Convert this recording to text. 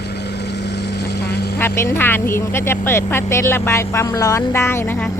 นะคะ ถ้าเป็นถ่านหินก็จะเปิดผ้าเต็นท์ระบายความร้อนได้นะคะ